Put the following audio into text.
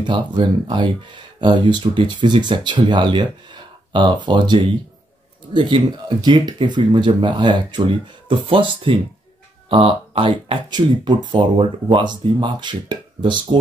था when I used to teach physics actually earlier for JEE. लेकिन gate के field में जब मैं आया actually, the first thing I actually put forward was the marksheet, the score.